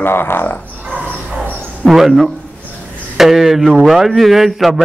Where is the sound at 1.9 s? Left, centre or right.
Centre.